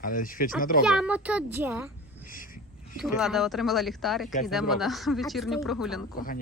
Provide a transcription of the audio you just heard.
Ale świeć na drogę. Piamo to gdzie? Влада отримала ліхтарик, йдемо на вечірню прогулянку. Kochanie.